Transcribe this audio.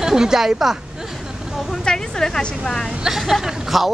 ภูมิใจป่ะ โอ้ภูมิใจที่สุดเลยค่ะเชียงราย เขา